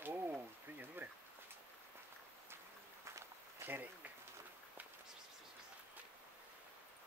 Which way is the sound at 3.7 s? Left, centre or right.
Right.